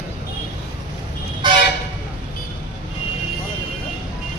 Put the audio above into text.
(no speech)